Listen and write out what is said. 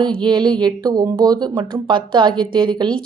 7, 8, 9 மற்றும் 10 ஆகிய தேதிகளில்.